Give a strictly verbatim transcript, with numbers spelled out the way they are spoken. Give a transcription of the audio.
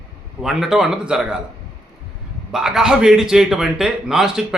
వండటం అన్నది జరగాల. బాగా వేడి చేయటం అంటే నాన్ స్టిక్.